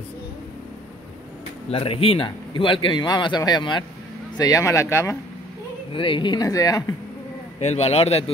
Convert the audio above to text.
La Regina, igual que mi mamá se va a llamar. Se llama la cama. Regina se llama. El valor de tu